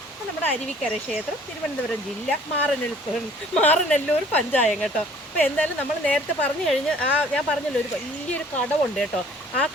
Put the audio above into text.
നമ്മുടെ അരുവിക്കര ക്ഷേത്രം, തിരുവനന്തപുരം ജില്ല, മാറനല്ലൂർ പഞ്ചായം കേട്ടോ. അപ്പോൾ എന്തായാലും നമ്മൾ നേരത്തെ പറഞ്ഞു കഴിഞ്ഞ് ഞാൻ പറഞ്ഞല്ലോ ഒരു വലിയൊരു കടവുണ്ട് കേട്ടോ. ആ